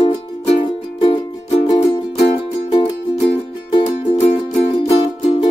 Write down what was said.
(no speech)